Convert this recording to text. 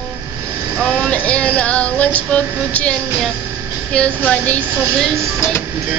In Lynchburg, Virginia. Here's my Diesel Lucy.